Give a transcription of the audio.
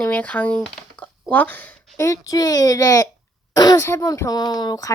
강의와 일주일에 3번 병원으로.